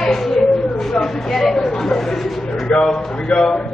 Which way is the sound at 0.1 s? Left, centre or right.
Centre.